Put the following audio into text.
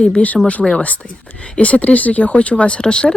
І більше можливостей. І ще трішки я хочу вас розширити.